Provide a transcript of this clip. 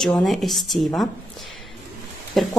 Estiva. Per